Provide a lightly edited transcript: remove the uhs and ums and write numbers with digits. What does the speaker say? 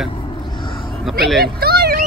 No peleen.